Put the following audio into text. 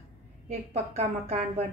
एक पक्का मकान बन।